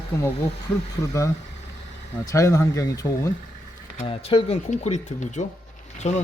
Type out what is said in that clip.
깔끔하고 푸릇푸릇한 자연 환경이 좋은 철근 콘크리트 구조. 저는.